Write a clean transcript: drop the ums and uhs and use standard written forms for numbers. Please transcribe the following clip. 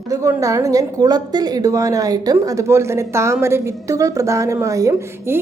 അതുകൊണ്ടാണ് ഞാൻ കുളത്തിൽ ഇടുവാനായിട്ടും അതുപോലെ തന്നെ താമര വിത്തുകൾ പ്രധാനമായും ഈ